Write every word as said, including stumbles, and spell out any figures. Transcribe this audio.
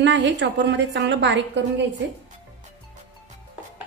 पुन्हा हे चॉपरमध्ये चांगलं बारीक करून घ्यायचे.